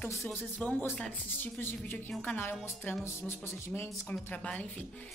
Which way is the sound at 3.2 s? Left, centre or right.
Left.